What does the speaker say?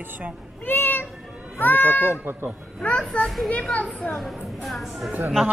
Еще. Они потом, потом. Ну, смотри, пожалуйста.